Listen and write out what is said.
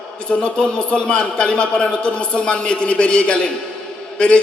কিছু নতুন মুসলমান, কালিমা পড়া নতুন মুসলমান নিয়ে তিনি বেরিয়ে গেলেন। বেরিয়ে